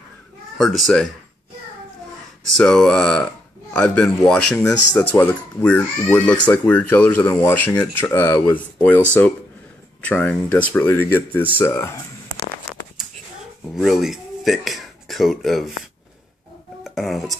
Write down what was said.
Hard to say. So I've been washing this. That's why the weird wood looks like weird colors. I've been washing it with oil soap, trying desperately to get this really thick coat of, I don't know if it's